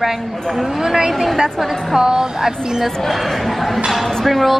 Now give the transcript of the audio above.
Rangoon, I think that's what it's called. I've seen this spring roll.